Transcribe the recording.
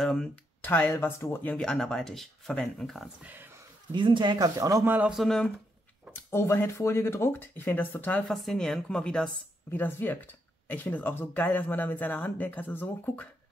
Teil, was du irgendwie anderweitig verwenden kannst. Diesen Tag habe ich auch nochmal auf so eine Overhead-Folie gedruckt. Ich finde das total faszinierend. Guck mal, wie das wirkt. Ich finde das auch so geil, dass man da mit seiner Hand, ne, kannst du so, guck.